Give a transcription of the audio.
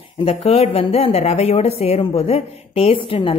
இந்த கர்ட் வந்து அந்த ரவையோடு சேரும்போது டேஸ்ட் நல்லா.